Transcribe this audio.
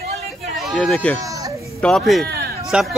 ये देखिए टॉफी सबको।